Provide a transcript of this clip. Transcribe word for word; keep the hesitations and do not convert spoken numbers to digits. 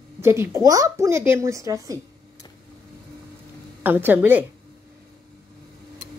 Jadi gua punya demonstrasi. Ah, macam boleh?